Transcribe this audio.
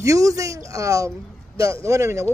Using the what I mean, what